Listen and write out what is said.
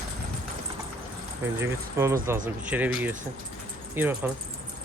Önce bir tutmamız lazım. İçeri bir girsin. Gir bakalım.